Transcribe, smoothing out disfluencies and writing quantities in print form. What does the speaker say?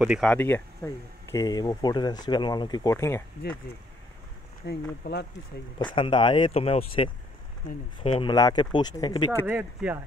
दिखा दी है सही है कि वो फूड फेस्टिवल वालों की कोठी है। जी जी, नहीं ये प्लाट भी सही है। पसंद आए तो मैं उससे नहीं फ़ोन मिला के पूछते हैं कि भी रेट क्या है।